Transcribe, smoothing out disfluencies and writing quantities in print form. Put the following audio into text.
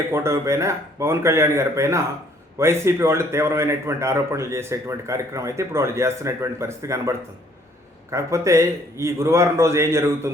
కూటమి పైన, పవన్ కళ్యాణ్ గారి పైన వైసీపీ వాళ్ళు తీవ్రమైనటువంటి ఆరోపణలు చేసేటువంటి కార్యక్రమం అయితే ఇప్పుడు వాళ్ళు చేస్తున్నటువంటి పరిస్థితి కనబడుతుంది. కాకపోతే ఈ గురువారం రోజు ఏం జరుగుతుంది?